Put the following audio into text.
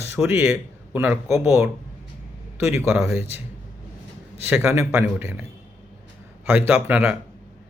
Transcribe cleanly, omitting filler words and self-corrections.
সরিয়ে ওনার কবর তৈরি করা হয়েছে, সেখানে পানি ওঠে নাই। হয়তো আপনারা।